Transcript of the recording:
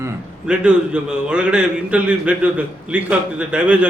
Blood ಒಳಗಡೆ ಇಂಟರ್ಲಿ blood leak ಆಗ್ತಿದೆ, damage.